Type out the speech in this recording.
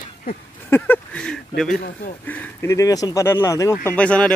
Dia punya, ini dia punya sempadan lah. Tengok sampai sana dia.